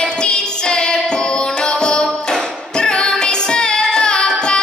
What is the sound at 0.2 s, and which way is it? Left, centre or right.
Music, left.